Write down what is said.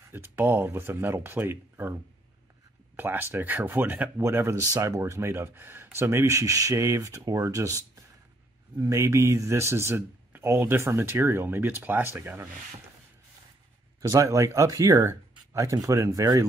It's bald with a metal plate or plastic or whatever the cyborg's made of. So maybe she shaved, or just maybe this is a all different material. Maybe it's plastic. I don't know. Because I like up here, I can put in very